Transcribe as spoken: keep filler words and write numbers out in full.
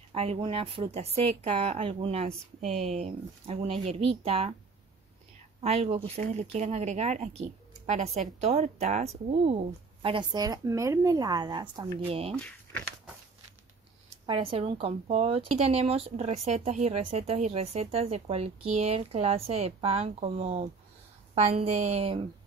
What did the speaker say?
Alguna fruta seca, algunas, eh, alguna hierbita, algo que ustedes le quieran agregar aquí. Para hacer tortas, uh, para hacer mermeladas también, para hacer un compote. Y tenemos recetas y recetas y recetas de cualquier clase de pan, como pan de